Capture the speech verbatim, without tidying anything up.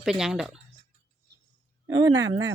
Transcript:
เป็นหยังดอก โอ้น้ำน้ำ.